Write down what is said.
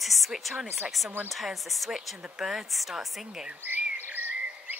To switch on. It's like someone turns the switch and the birds start singing.